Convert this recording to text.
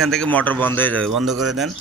এখান থেকে মোটর বন্ধ হয়ে যাবে, বন্ধ করে দেন।